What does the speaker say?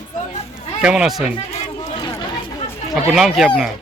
কেমন আছেন? আপনার নাম কি আপনার?